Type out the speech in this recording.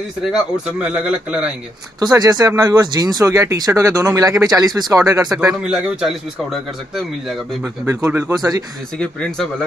Piece रहेगा और सब में अलग अलग कलर आएंगे। तो सर जैसे अपना व्यूअर्स जीन्स हो गया, टी शर्ट हो गया, दोनों मिला के भी 40 पीस का ऑर्डर कर सकते हैं। दोनों मिला के भी 40 पीस का ऑर्डर कर सकते हैं, मिल जाएगा। बिल्कुल बिल्कुल सर जी। जैसे कि प्रिंट सब अलग।